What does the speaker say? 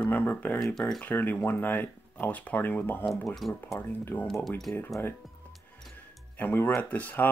Remember very, very clearly one night I was partying with my homeboys. We were partying, doing what we did, right? And we were at this house.